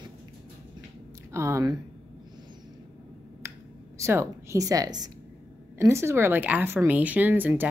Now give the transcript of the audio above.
So he says, and this is where like affirmations and